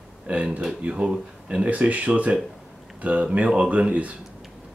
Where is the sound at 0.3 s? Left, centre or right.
Right.